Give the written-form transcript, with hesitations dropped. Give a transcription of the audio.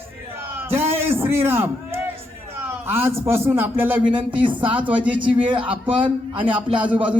जय श्रीराम. आजपासून आपल्याला विनंती, 7 वाजेची वेळ आपण आणि आपल्या आजूबाजू.